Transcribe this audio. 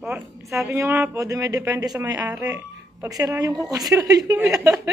Sabi niyo nga po, dumedepende sa may-ari. Pag sira yung kuko, sira yung may-ari.